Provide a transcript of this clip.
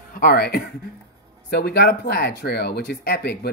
All right. So we got a plaid trail, which is epic, but